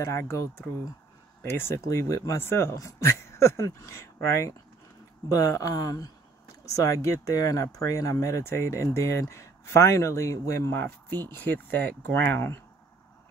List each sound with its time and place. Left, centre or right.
0.0 s speech: left